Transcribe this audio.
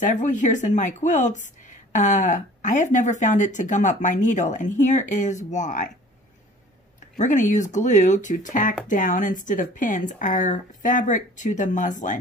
Several years in my quilts, I have never found it to gum up my needle, and here is why. We're going to use glue to tack down, instead of pins, our fabric to the muslin.